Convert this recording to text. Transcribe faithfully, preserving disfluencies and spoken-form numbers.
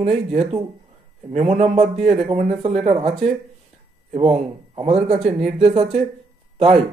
নেই, যেহেতু memo number দিয়ে রেকমেন্ডেশন লেটার আছে এবং আমাদের কাছে নির্দেশ আছে, তাই।